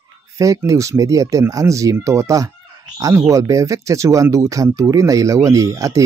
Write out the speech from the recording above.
Fake news media ten an zim tawt a, an hual beh vek che chuan duhthlan tur i nei lo a ni, a ti.